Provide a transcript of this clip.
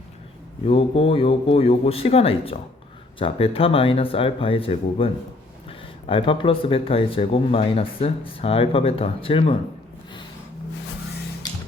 요거 요거 요거 식 하나 있죠. 자, 베타 마이너스 알파의 제곱은 알파 플러스 베타의 제곱 마이너스 4알파 베타. 질문.